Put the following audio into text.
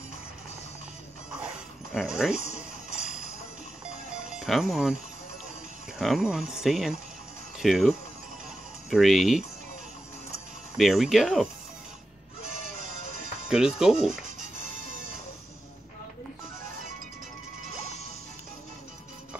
Alright. Come on. Come on, stay in. 2, 3. There we go. Good as gold.